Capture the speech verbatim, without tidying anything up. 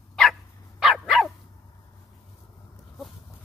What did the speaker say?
(no speech)